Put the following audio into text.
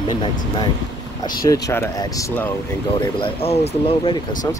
Midnight tonight. I should try to act slow and go there, be like, oh, is the load ready? Because sometimes.